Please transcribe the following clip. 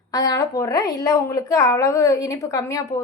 அதனால் போடுறேன். இல்லை உங்களுக்கு அளவு இனிப்பு கம்மியாக.